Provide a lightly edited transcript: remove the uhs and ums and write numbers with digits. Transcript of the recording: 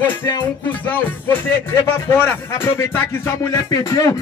Você é um cuzão, você evapora. Aproveitar que sua mulher perdeu.